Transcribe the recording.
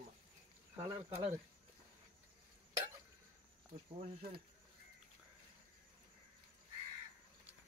Colour colour.